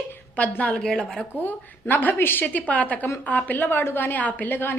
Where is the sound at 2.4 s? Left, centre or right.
Left.